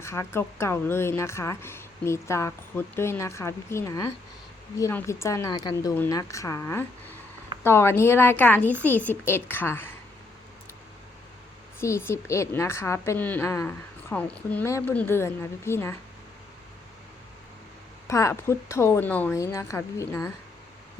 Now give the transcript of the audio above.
คะเก่าๆเลยนะคะ มีตาครุฑด้วยนะคะพี่ๆนะ พี่ลองพิจารณากันดูนะคะ ต่อกันที่รายการที่ 41 ค่ะ 41 นะคะ เป็นของคุณแม่บุญเรือนนะพี่ๆนะ พระพุทโธน้อยนะคะพี่ๆนะ